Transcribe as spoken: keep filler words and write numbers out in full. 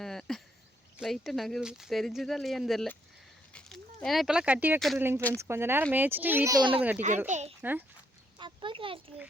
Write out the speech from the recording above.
லைட்டாக நகருது, தெரிஞ்சுதா இல்லையான்னு தெரில. ஏன்னா இப்போல்லாம் கட்டி வைக்கிறது இல்லைங்க ஃப்ரெண்ட்ஸ். கொஞ்ச நேரம் மேய்ச்சிட்டு வீட்டில் கொண்டு வந்து கட்டிக்கிறது. ஆ. அப்பா.